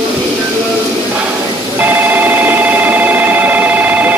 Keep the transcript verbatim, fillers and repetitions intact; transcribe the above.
(no speech)